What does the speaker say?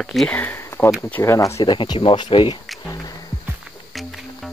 Aqui, quando tiver nascido a gente mostra aí.